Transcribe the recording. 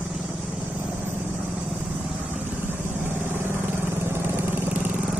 (no speech)